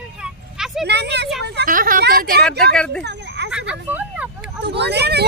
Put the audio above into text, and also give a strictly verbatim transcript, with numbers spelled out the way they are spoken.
मैंने ऐसे बोला। हाँ हाँ कर कर कर दे कर दे। ऐसे बोला। तू बोल दे।